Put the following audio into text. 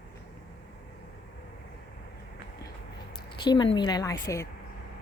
ที่มันมีหลายๆเฉด